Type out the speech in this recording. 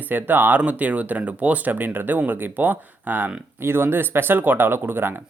சேர்த்து 672 போஸ்ட் அப்படின்றது உங்களுக்கு இப்போது இது வந்து ஸ்பெஷல் கோட்டாவில் கொடுக்குறாங்க.